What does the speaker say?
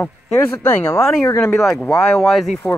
Here's the thing, a lot of you are going to be like, why YZ4